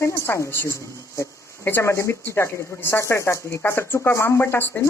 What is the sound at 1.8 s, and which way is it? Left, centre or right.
Speech, left.